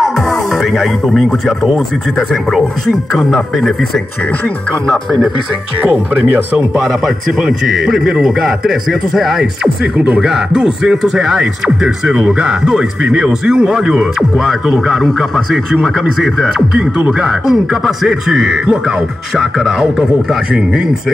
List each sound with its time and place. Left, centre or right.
0.7 s a man's voice: centre
5.8 s speech: centre
7.4 s a man's voice: centre
9.9 s speech: centre
10.2 s a man's voice: centre